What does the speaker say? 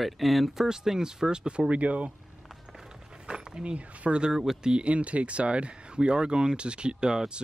Right, and first things first, before we go any further with the intake side, we are going to